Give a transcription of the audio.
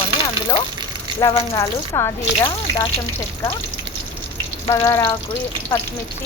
అందులో లవంగాలు, సాజీరా, దాల్చిన చెక్క, బగారాకు, పచ్చిమిర్చి.